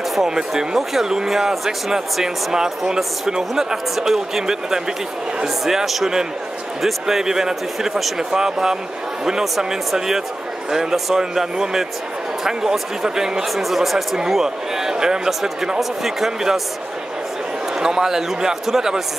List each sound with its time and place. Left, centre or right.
0.5 s speech: centre
9.9 s speech: centre
14.1 s speech: centre
17.7 s speech: centre